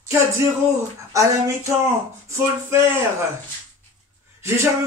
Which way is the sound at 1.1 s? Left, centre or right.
Centre.